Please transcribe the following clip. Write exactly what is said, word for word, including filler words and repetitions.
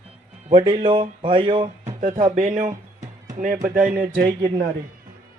વડીલો, ભાઈઓ તથા બહેનો ને બધાને જય ગિરનારી.